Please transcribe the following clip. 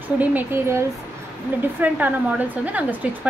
சுடி materials, இந்த டிஃப்ரெண்ட்டான models வந்து நாங்கள் ஸ்டிச்.